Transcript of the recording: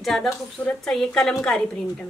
ज़्यादा खूबसूरत सा ये कलमकारी प्रिंट है।